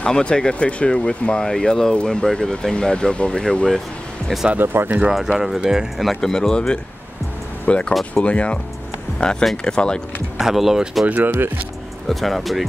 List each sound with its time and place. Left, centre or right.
0.0 s speech: centre
4.6 s speech: right
5.1 s speech: centre
5.9 s speech: centre
6.3 s speech: centre
10.3 s speech: centre
11.1 s speech: right
12.1 s speech: centre